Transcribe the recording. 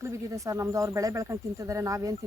ಬಿದ್ದಿದೆ ಸರ್ ನಮ್ಮದು. ಅವ್ರು ಬೆಳೆ ಬೆಳ್ಕೊಂಡು ತಿಂತಿದ್ದಾರೆ, ನಾವೇನು.